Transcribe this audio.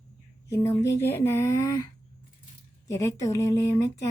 กินนมเยอะๆนะ จะได้โตเร็วๆนะจ๊ะ